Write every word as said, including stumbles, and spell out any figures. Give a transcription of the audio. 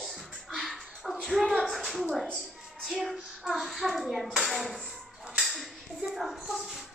I'll try not to pull it too uh, heavily untie this. Is this impossible?